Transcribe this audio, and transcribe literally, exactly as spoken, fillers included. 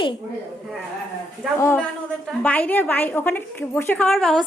ও বাইরে বাই ওখানে বসে খাওয়ার ব্যবস্থা।